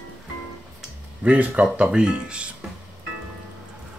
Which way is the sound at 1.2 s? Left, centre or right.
Right.